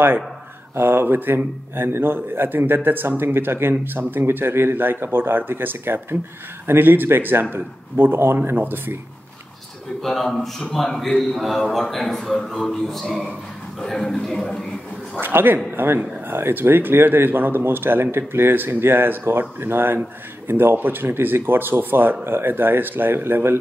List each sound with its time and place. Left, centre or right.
0.7 s speech: right
10.0 s speech: centre
15.1 s speech: right